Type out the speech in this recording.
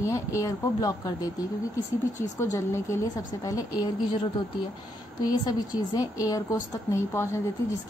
हैं, एयर को ब्लॉक कर देती है, क्योंकि किसी भी चीज़ को जलने के लिए सबसे पहले एयर की ज़रूरत होती है। तो ये सभी चीज़ें एयर को उस तक नहीं पहुंचने देती, जिसकी।